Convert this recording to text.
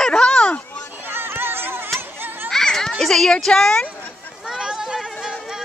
Huh? Is it your turn?